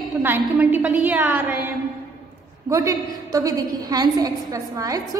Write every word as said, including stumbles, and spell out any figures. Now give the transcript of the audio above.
तो नाइन के मल्टीपल ही आ रहे हैं। Got it. तो अभी देखिए hence x plus y.